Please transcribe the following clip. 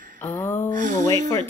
Oh, we'll wait for it.